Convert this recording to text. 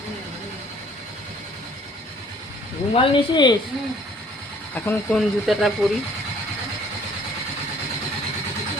রুমাল নিছিস? এখন কোন জুতাটা পরি?